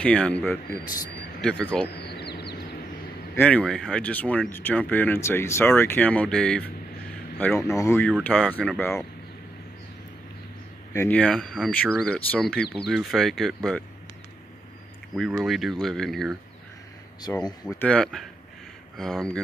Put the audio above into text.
Can, but it's difficult. Anyway, I just wanted to jump in and say, sorry, Cammo Dave. I don't know who you were talking about. And yeah, I'm sure that some people do fake it, but we really do live in here. So with that, I'm going